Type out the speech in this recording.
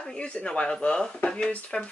I haven't used it in a while though. I've used Femme.